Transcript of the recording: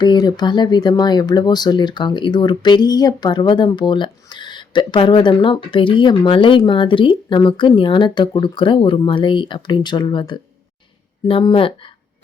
பேர் பல விதமாக எவ்வளவோ சொல்லியிருக்காங்க. இது ஒரு பெரிய பர்வதம் போல. பர்வதம்னா பெரிய மலை மாதிரி நமக்கு ஞானத்தை கொடுக்குற ஒரு மலை அப்படின்னு சொல்வது. நம்ம.